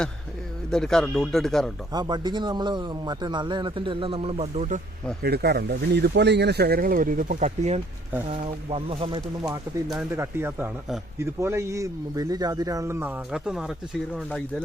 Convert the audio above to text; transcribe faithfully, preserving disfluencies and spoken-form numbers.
ഇതെടുക്കാറുണ്ടോ? Would എടുക്കാറുണ്ടോ? ആ ബഡ്ഡിങ്ങിന് നമ്മൾ മറ്റേ നല്ല ഇനത്തിന്റെ എല്ലാം നമ്മൾ ബഡോട്ട് എടുക്കാറുണ്ട്. പിന്നെ ഇതുപോലെ ഇങ്ങനെ ശേഖരങ്ങൾ വരും. ഇതിപ്പം കട്ട് ചെയ്യാൻ ആ, വന്ന സമയത്തൊന്നും വാക്കത്തി ഇല്ലാണ്ട് കട്ട് ചെയ്യാത്തതാണ്. ഇതുപോലെ ഈ വലിയ ജാതിയിലാണെങ്കിലും അകത്ത് നിറച്ച് ശീലമുണ്ടായി. ഇതിൽ.